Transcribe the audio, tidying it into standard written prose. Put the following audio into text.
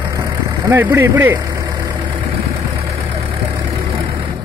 அண்ணா இப்படி இப்படி.